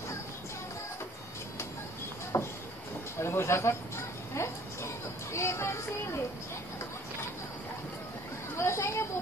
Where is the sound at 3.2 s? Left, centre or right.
Left.